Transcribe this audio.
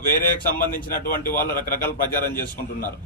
వేరే సంబంధించినటువంటి వాళ్ళు రకరకాల ప్రచారం చేసుకుంటున్నారు.